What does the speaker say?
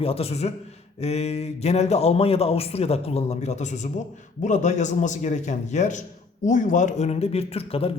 Bir atasözü. Genelde Almanya'da, Avusturya'da kullanılan bir atasözü bu. Burada yazılması gereken yer uy var önünde bir Türk kadar.